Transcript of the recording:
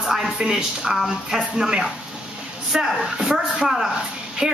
I'm finished testing them out. So, first product, hair.